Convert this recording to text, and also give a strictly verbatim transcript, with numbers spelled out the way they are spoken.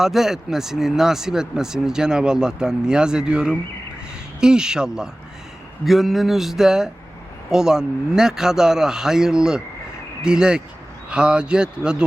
Etmesini, nasip etmesini Cenab-ı Allah'tan niyaz ediyorum. İnşallah gönlünüzde olan ne kadar hayırlı dilek, hacet ve